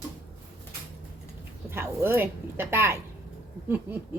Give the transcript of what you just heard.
ผู้เฒ่าเอ้ยจะตาย